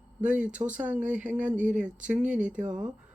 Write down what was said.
너희 조상의 행한 일의 증인이 되어.